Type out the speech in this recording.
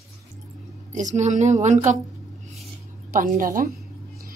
इसमें हमने 1 कप पानी डाला।